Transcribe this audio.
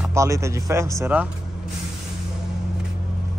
A paleta é de ferro, será?